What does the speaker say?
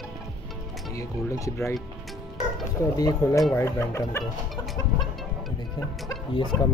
ये गोल्डन सिब्राइट। तो अभी ये खोला है वाइट बैंटम को, देखें ये इसका।